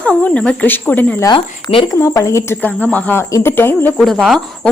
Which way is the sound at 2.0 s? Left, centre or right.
Left.